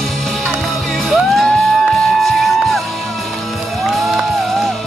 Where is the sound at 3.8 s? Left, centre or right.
Centre.